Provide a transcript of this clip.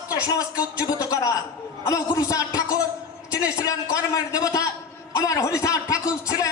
সমাজকে উজ্জীবিত করা। আমার গুরুচাঁদ ঠাকুর যিনি ছিলেন কর্মের দেবতা, আমার হরিচাঁদ ঠাকুর ছিলেন।